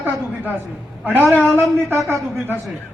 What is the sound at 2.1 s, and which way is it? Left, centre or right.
Speech, right.